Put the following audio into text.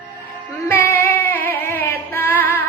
เมตตา